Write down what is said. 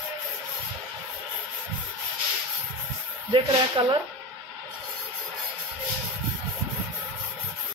देख रहे हैं कलर।